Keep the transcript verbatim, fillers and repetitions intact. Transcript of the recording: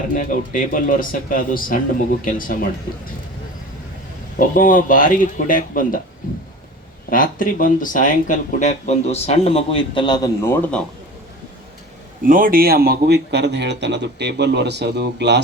ಬಾರ್ನ್ಯಾಗ ಅವು ಟೇಬಲ್ ಒರ್ಸಕ್ಕ ಅದು ಸಣ್ಣ ಮಗು ಕೆಲಸ ಮಾಡ್ತಿತ್ತು. ಒಬ್ಬವ ಬಾರಿಗೆ ಕುಡ್ಯಾಕ ಬಂದ. ರಾತ್ರಿ ಬಂದು, ಸಾಯಂಕಾಲ ಕುಡ್ಯಾಕ ಬಂದು, ಸಣ್ಣ ಮಗು ಇತ್ತಲ್ಲ, ಅದನ್ನ ನೋಡ್ದವ. ನೋಡಿ ಆ ಮಗುವಿಗೆ ಕರೆದು ಹೇಳ್ತಾನೆ, ಅದು ಟೇಬಲ್ ಒರೆಸೋದು, ಗ್ಲಾಸ್.